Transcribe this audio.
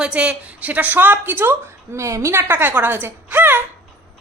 হয়েছে, সেটা সব কিছু মিনার টাকায় করা হয়েছে। হ্যাঁ।